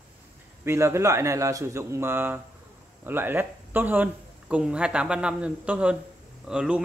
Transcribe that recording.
Vì là cái loại này là sử dụng loại led tốt hơn, cùng 2835 tốt hơn. Lumen.